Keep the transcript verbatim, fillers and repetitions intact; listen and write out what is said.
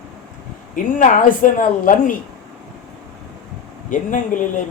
இன்ன அஹ்சன லன்னி, எண்ணங்களிலே.